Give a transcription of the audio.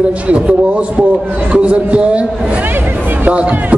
Finanční hotovost po koncertě. Tak.